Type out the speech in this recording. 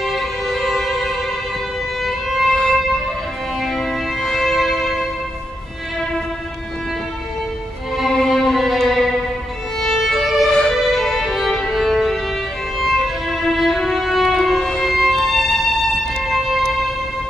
(no speech)